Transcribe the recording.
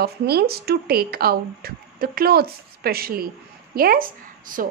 Off means to take out the clothes specially. Yes. So